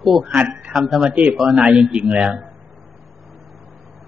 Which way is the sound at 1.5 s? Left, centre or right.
Centre.